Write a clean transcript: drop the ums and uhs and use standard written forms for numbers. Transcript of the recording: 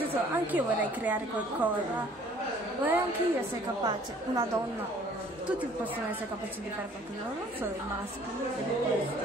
Anch'io vorrei creare qualcosa, vorrei anche io essere capace, una donna, tutti possono essere capaci di fare qualcosa, non solo i maschi, io vedo questo.